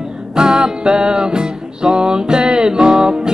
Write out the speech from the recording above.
Ma peur sont des morts.